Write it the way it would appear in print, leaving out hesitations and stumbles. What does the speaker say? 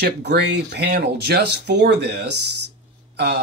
Gray panel just for this.